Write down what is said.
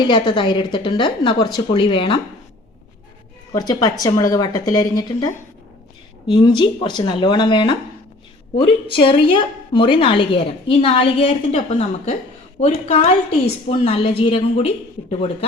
ഇല്ലാത്ത തൈര് എടുത്തിട്ടുണ്ട്. എന്നാൽ കുറച്ച് പുളി വേണം. കുറച്ച് പച്ചമുളക് വട്ടത്തിലരിഞ്ഞിട്ടുണ്ട്. ഇഞ്ചി കുറച്ച് നല്ലോണം വേണം. ഒരു ചെറിയ മുറി നാളികേരം. ഈ നാളികേരത്തിന്റെ ഒപ്പം നമുക്ക് ഒരു 1/4 ടീസ്പൂൺ നല്ല ജീരകം കൂടി ഇട്ട് കൊടുക്കാം.